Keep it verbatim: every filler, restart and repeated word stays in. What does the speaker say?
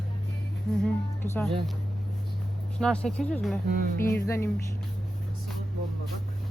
Hı hı, güzel. Güzel. Şunlar sekiz yüz mü? Hmm. bin yüzden inmiş. Bomba bak.